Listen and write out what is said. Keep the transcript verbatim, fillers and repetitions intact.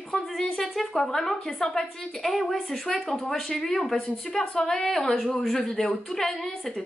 Prend des initiatives quoi, vraiment, qui est sympathique. Eh ouais, c'est chouette quand on va chez lui, on passe une super soirée, on a joué aux jeux vidéo toute la nuit, c'était